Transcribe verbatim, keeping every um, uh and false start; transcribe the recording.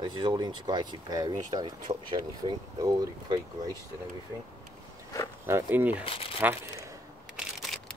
This is all integrated bearings, you don't need to touch anything, they're already pre-greased and everything. Now in your pack,